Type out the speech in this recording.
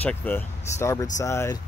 Check the starboard side.